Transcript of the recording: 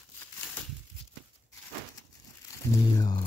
이야.